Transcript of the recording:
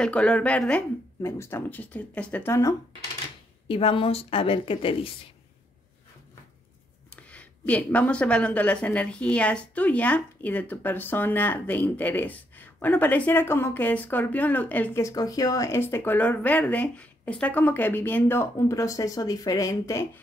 El color verde, me gusta mucho este tono. Y vamos a ver qué te dice. Bien, vamos evaluando las energías tuya y de tu persona de interés. Bueno, pareciera como que Escorpión, el que escogió este color verde, está como que viviendo un proceso diferente.